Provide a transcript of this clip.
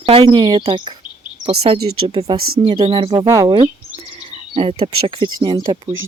Fajnie je tak posadzić, żeby Was nie denerwowały te przekwitnięte później.